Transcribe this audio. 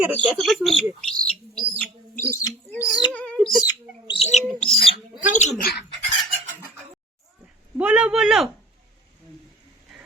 करत असं बसवून घे. खाऊ का मग? बोलो बोलो.